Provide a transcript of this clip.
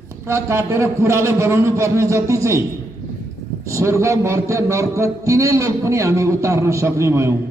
काटेर कुराले बनाउनु पर्ने जति चाहिँ स्वर्ग, मर्त्य, नर्क तिनै लोक पनि हामी उतार्न सक्ने भयौँ।